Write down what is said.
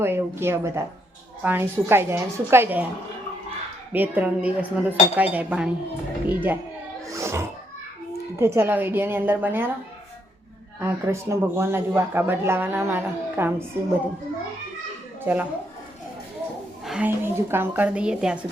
એવું કહે બધા, પાણી સુકાઈ જાય એમ, સુકાઈ જાય એમ. 2-3 દિવસમાં તો સુકાઈ જાય, પાણી પી જાય. તો ચલો, વિડીયોની અંદર બન્યા રહો. આ કૃષ્ણ ભગવાનના જો વાંકા બદલાવાના મારા કામ શું બધું. ચલો, હા, બીજું કામ કરી દઈએ ત્યાં સુધી.